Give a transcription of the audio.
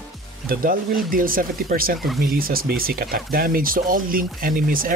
The doll will deal 70% of Melissa's basic attack damage to all linked enemies.